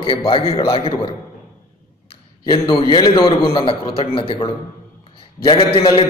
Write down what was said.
ಭಾಗಿಗಳಾಗಿರುವರು ಎಂದು ಹೇಳಿದವರಿಗೂ ನನ್ನ ಕೃತಜ್ಞತೆಗಳು. ಜಗತ್ತಿನಲ್ಲಿ.